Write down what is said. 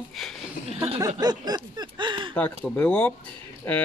Tak to było.